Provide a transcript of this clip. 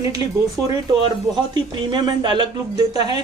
Definitely go for it और बहुत ही premium and अलग लुक देता है।